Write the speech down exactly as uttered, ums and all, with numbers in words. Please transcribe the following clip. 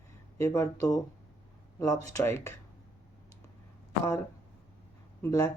এবার তো লাভ স্ট্রাইক। আর ব্ল্যাক।